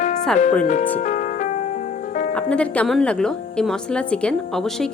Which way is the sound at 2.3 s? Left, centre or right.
Centre.